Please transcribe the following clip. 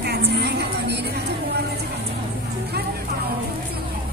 การใช่ค่ะตอนนี้นะคะท่านผู้ว่าราชการจังหวัดท่านเป่า